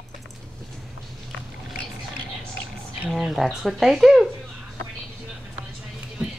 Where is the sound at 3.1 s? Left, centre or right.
Centre.